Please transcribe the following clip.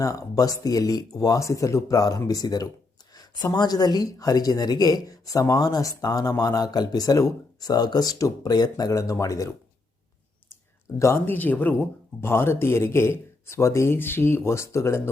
ಬಸ್ತಿಯಲ್ಲಿ ವಾಸಿಸಲು ಪ್ರಾರಂಭಿಸಿದರು. ಸಮಾಜದಲ್ಲಿ ಹರಿಜನರಿಗೆ ಸಮಾನ ಸ್ಥಾನಮಾನ ಕಲ್ಪಿಸಲು ಸಾಕಷ್ಟು ಪ್ರಯತ್ನಗಳನ್ನು ಮಾಡಿದರು. ಗಾಂಧೀಜಿಯವರು ಭಾರತೀಯರಿಗೆ ಸ್ವದೇಶಿ ವಸ್ತುಗಳನ್ನು.